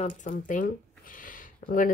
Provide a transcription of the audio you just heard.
Something. I'm going to